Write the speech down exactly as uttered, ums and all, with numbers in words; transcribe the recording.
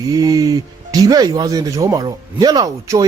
ဒီဘက်ရွာစဉ်တကြောမှာတော့မျက်နှာကိုကြော်။